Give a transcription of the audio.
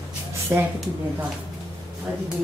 Certo aqui dentro, ó. Pode vir.